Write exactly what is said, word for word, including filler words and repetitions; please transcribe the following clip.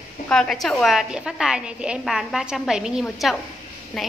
Còn cái chậu địa phát tài này thì em bán ba trăm bảy mươi nghìn một chậu. Này.